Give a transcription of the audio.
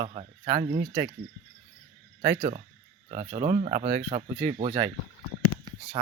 হয়, সান জিনিসটা কি, তাই তো? তো চলুন আপনাদেরকে সব কিছুই বোঝাই।